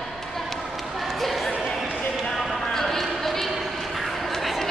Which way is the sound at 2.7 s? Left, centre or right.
Centre.